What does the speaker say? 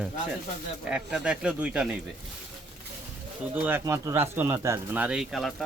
একটা দেখলে দুইটা নেবে, শুধু একমাত্র রাজকন্যাতে আসবেন। আর এই কালারটা।